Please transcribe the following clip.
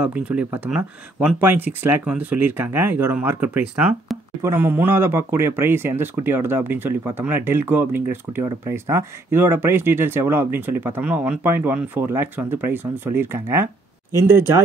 அப்படின்னு சொல்லி பார்த்தோம்னா 1.6 லேக் வந்து சொல்லியிருக்காங்க. இதோட மார்க்கெட் ப்ரைஸ் தான். இப்போ நம்ம மூணாவது பார்க்கக்கூடிய ப்ரைஸ் எந்த ஸ்கூட்டியோடது அப்படின்னு சொல்லி பார்த்தோம்னா டெல்கோ அப்படிங்கிற ஸ்கூட்டியோட ப்ரைஸ் தான். இதோட ப்ரைஸ் டீட்டெயில்ஸ் எவ்வளோ அப்படின்னு சொல்லி பார்த்தோம்னா 1.14 லேக்ஸ் வந்து ப்ரைஸ் வந்து சொல்லியிருக்காங்க. இந்த ஜாய்.